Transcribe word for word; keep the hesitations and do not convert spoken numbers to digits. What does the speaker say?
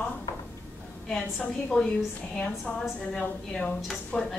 And some people use hand saws and they'll, you know, just put a